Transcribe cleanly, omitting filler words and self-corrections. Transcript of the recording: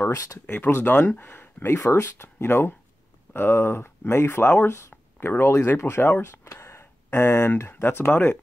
1st. April's done. May 1st, you know, May flowers. Get rid of all these April showers. And that's about it.